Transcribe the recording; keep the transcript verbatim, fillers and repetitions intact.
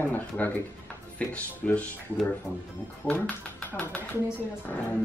En daar gebruik ik Fix Plus poeder van M A C voor. Oh, ik ben echt benieuwd hoe je dat gaat doen. En